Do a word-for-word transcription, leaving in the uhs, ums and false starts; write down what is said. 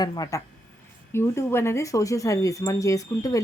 అనమాట. యూట్యూబ్ అనేది social service, మనం చేసుకుంటూ.